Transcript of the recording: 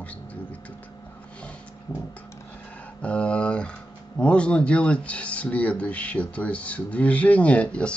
Можно двигать тут. Вот. Можно делать следующее, то есть движение.